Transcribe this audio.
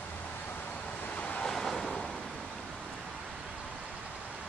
(no speech)